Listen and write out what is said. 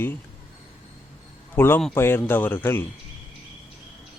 புலம்பெயர்ந்தவர்கள்.